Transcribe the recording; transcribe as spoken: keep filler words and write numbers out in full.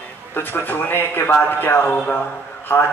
तुझको छूने के बाद क्या होगा, हाथ।